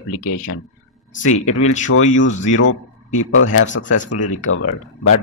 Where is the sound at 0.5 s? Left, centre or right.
Left.